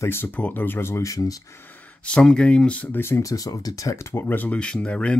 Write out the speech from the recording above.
They support those resolutions. Some games, they seem to sort of detect what resolution they're in.